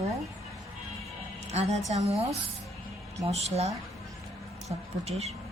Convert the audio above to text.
আধা চামচ মশলা চটপটির।